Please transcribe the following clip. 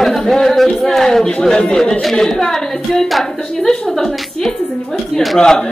Например, объясняет. Не, подожди, это Это неправильно, сделай так. Это же не значит, что она должна сесть и за него сделать. Неправда.